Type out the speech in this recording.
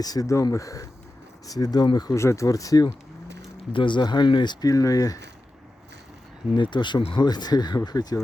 Свідомих уже творців до загальної спільної, не то що молитви, ви хотіли.